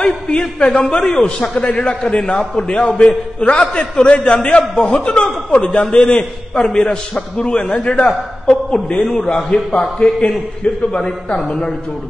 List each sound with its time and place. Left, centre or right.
0.0 s a man's voice: left